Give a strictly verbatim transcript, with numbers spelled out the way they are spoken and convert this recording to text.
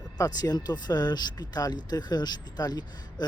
Pacjentów szpitali, tych szpitali.